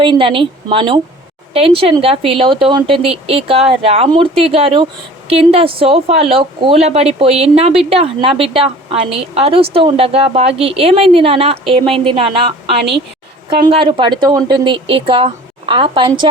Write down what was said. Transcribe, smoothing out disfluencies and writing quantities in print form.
పోయిందని మను టెన్షన్గా ఫీల్ అవుతూ ఉంటుంది. ఇక రామూర్తి గారు కింద సోఫాలో కూలబడిపోయి నా బిడ్డ నా బిడ్డ అని అరుస్తూ ఉండగా బాగి ఏమైంది నానా ఏమైంది నానా అని కంగారు పడుతూ ఉంటుంది. ఇక ఆ.